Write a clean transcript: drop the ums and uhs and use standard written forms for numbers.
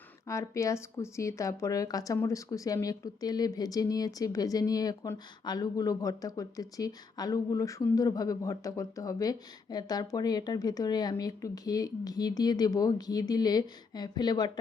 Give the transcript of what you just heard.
আর পেঁয়াজ কুচি, তারপরে কাঁচামরিচ কুচি আমি একটু তেলে ভেজে নিয়েছি। ভেজে নিয়ে এখন আলুগুলো ভর্তা করতেছি। আলুগুলো সুন্দরভাবে ভর্তা করতে হবে। তারপরে এটার ভেতরে আমি একটু ঘি দিয়ে দেব। ঘি দিলে ফ্লেভারটা।